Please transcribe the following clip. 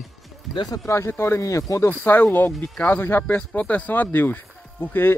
Dessa trajetória minha, quando eu saio logo de casa, eu já peço proteção a Deus, porque